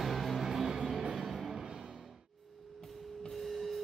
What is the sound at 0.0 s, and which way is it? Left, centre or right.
Music, centre.